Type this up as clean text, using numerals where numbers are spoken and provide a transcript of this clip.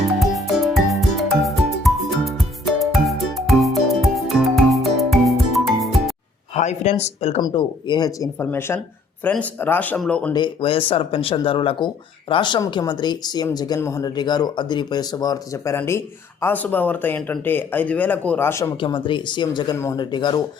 Hi friends, welcome to AH information. Friends, రాష్ట్రంలో ఉండే వైఎస్ఆర్ పెన్షన్దారులకు రాష్ట్ర ముఖ్యమంత్రి సీఎం జగన్మోహన్ రెడ్డి గారు అదిరిపోయే శుభవార్త చెప్పారండి. ఆ శుభవార్త ఏంటంటే 5,000కు రాష్ట్ర ముఖ్యమంత్రి సీఎం జగన్మోహన్ రెడ్డి గారు.